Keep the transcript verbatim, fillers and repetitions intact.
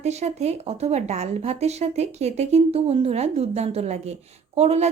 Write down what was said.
সাথে অথবা ডাল ভাতের সাথে খেতে কিন্তু বন্ধুরা দুর্দান্ত লাগে। করলা।